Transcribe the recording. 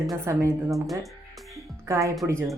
വരുന്ന സമയത്ത് നമുക്ക് കായപ്പൊടി ചേർക്കാം.